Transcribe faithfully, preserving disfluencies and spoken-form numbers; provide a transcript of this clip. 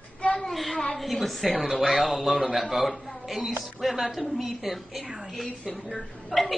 Doesn't have He was sailing away all alone on that boat, and you swam out to meet him and gave him your coat.